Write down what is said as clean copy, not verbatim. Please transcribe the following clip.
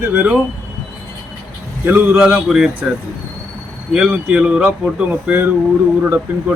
வெறும் 70 ரூபா தான் கொரியர் சார்ஜ். 770 ரூபா போட்டு உங்கள் பேர், ஊர், ஊரோட பின்கோடு.